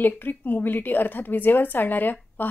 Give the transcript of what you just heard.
Electric mobility अर्थात विजेवर चालणाऱ्या.